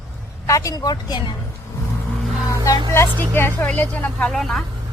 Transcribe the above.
Cutting board কেনেন, কারণ plastic শরীরের জন্য ভালো না।